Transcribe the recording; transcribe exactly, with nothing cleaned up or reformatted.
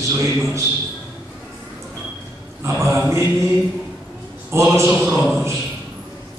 Ζωή μας. Να παραμείνει όλος ο χρόνος.